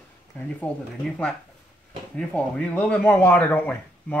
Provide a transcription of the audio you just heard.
And you fold it, and you flat, and you fold it. We need a little bit more water, don't we?